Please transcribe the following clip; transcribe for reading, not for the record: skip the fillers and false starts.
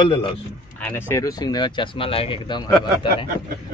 आने शेरू सिंह देखो चश्मा लगा के एकदम बनता है।